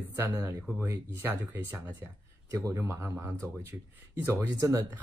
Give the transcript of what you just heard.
站在那里，会不会一下就可以想得起来？结果我就马上马上走回去，一走回去真的。